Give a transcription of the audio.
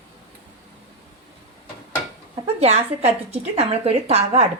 അപ്പോൾ ഗ്യാസ് കത്തിച്ചിട്ട് നമ്മൾക്കൊരു തവ.